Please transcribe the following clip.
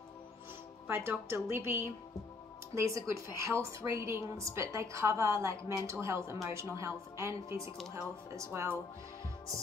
By Dr. Libby. These are good for health readings, but they cover like mental health, emotional health, and physical health as well.